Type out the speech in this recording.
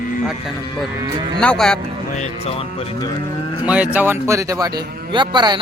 98. बरं, ठीक. नाव काय आपलं? महेश चव्हाण, परितेवाडी. महेश चव्हाण, परितेवाडी. व्यापार आहे ना?